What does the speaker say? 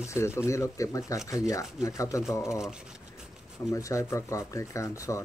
สื่อตรงนี้เราเก็บมาจากขยะนะครับท่านผอ.เอามาใช้ประกอบในการสอน